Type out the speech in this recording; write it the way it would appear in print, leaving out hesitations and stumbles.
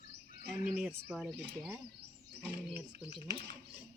అన్నీ నేర్చుకోవాలి బిడ్డ, అన్నీ నేర్చుకుంటున్నా.